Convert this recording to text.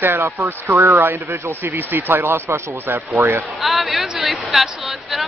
That first career individual CVC title, how special was that for you? It was really special. It's been on